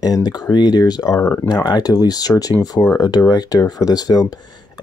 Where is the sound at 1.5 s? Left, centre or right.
Left.